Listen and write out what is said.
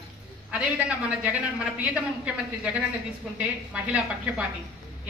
అదేవిధంగా మన ప్రియతమ ముఖ్యమంత్రి జగనన్న తీసుకుంటే మహిళా పక్షపాతి.